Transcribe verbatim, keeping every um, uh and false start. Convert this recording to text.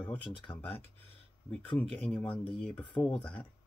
Hodgson to come back. We couldn't get anyone the year before that.